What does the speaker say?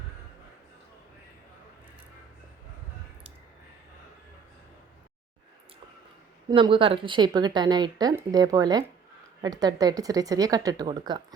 നമുക്ക് correct shape കിട്ടാനായിട്ട് ഇതേപോലെ അടുത്തടുത്തായിട്ട് ചെറിയ ചെറിയ കട്ടിട്ട് കൊടുക്കുക.